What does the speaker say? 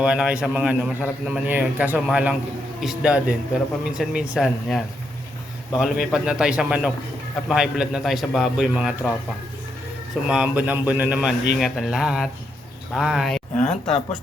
Na kayo sa mga ano, masarap naman ngayon. Kaso mahal ang isda din. Pero paminsan-minsan, yan. Baka lumipad na tayo sa manok at ma-high blood na tayo sa baboy, mga tropa. So maambon-ambon na naman. Ingat ang lahat. Bye! Yan, tapos.